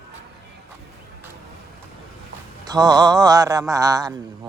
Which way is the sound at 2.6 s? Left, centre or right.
Centre.